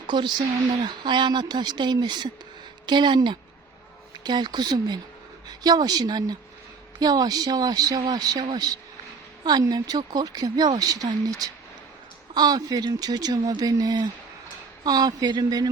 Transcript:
Korusun onları. Ayağına taş değmesin. Gel annem. Gel kuzum benim. Yavaş in annem. Yavaş yavaş yavaş yavaş. Annem çok korkuyorum. Yavaş in anneciğim. Aferin çocuğuma benim. Aferin benim.